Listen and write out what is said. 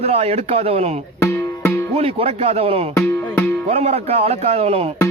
எடுக்காதவனும் கூலி குறைக்காதவனும் குறமறக்கா அளக்காதவனும்.